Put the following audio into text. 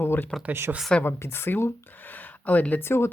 Говорить про те, що все вам під силу, але для цього